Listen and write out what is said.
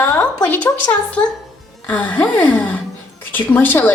Poli çok şanslı. Aha, küçük maşalar.